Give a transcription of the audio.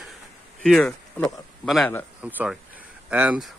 Here, no, banana, I'm sorry. And